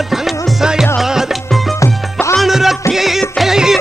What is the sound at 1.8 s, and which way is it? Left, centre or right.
Music, left.